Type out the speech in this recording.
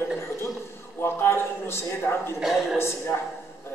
الحدود، وقال أنه سيدعم بالمال والسلاح.